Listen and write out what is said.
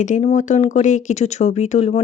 এদের মতন করে কিছু ছবি তুলব।